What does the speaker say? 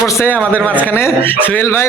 পড়ছে আমাদের মাঝখানে সোহেল ভাই।